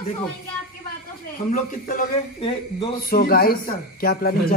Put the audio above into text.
देखो आपकी बातों पे। हम लोग कितने लोग हैं? 1 2 सो गाइस क्या प्लानिंग।